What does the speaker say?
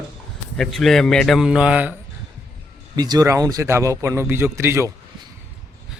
Actually મેડમનો આ બીજો round છે ધાબા ઉપરનો, બીજો કે ત્રીજો.